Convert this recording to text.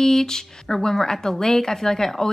Beach or when we're at the lake. I feel like I always